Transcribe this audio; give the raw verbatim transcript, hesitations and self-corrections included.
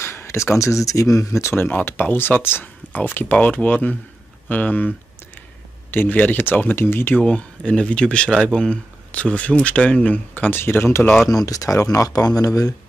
Das Ganze ist jetzt eben mit so einer Art Bausatz aufgebaut worden. Ähm, den werde ich jetzt auch mit dem Video in der Videobeschreibung zur Verfügung stellen. Den kann sich jeder runterladen und das Teil auch nachbauen, wenn er will.